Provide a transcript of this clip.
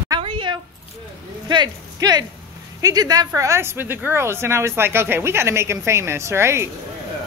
How are you? Good, good. He did that for us with the girls, and I was like, okay, we got to make him famous, right? Yeah.